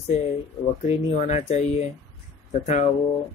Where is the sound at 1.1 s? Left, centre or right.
Left.